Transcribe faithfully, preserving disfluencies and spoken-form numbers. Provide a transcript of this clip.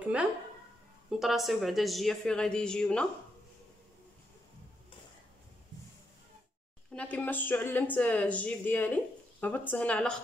كمام نطراسيو بعدا الجيه في غادي يجيونا. هنا كما شفتوا علمت الجيب ديالي، هبطت هنا على.